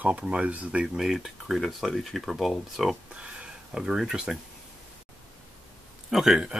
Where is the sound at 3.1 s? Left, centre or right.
Centre.